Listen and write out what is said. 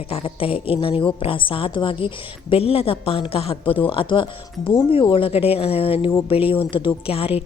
ಬೇಕಾಗತ್ತೆ. ಇನ್ನು ನೀವು ಪ್ರಸಾದವಾಗಿ ಬೆಲ್ಲದ ಪಾನಕ ಹಾಕ್ಬೋದು, ಅಥವಾ ಭೂಮಿ ಒಳಗಡೆ ನೀವು ಬೆಳೆಯುವಂಥದ್ದು ಕ್ಯಾರೆಟ್.